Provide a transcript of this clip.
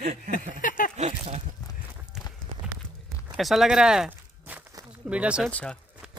कैसा लग रहा है वीडियो शूट? अच्छा।